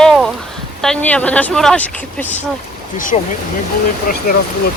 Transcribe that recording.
О, та ні, мене ж мурашки пішли. Ти що, ми були в прошлый раз було.